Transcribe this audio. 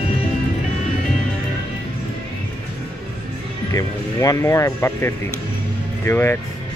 Give one more, $1.50. Do it.